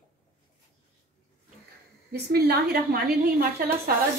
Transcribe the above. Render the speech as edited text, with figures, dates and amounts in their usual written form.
बिस्मिल्लाहिर्रहमानिर्रहीम। माशाल्लाह सारा।